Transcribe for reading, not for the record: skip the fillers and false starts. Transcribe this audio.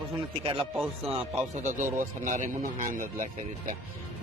तिकडला पावसाचा जोर वसरणार आहे म्हणून हा अंदाज लक्षात येतो.